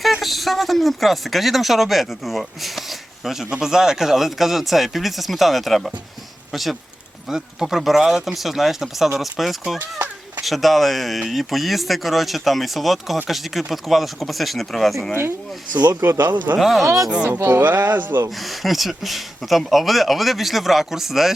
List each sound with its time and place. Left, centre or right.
0.0 s speech: centre
16.0 s speech: right
16.6 s speech: centre
17.6 s speech: right
18.3 s speech: centre